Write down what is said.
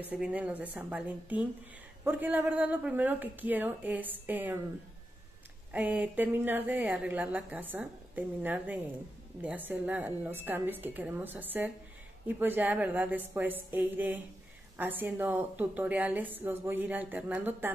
Se vienen los de San Valentín, porque la verdad lo primero que quiero es terminar de arreglar la casa, terminar de hacer los cambios que queremos hacer, y pues ya, ¿verdad? Después iré haciendo tutoriales, los voy a ir alternando.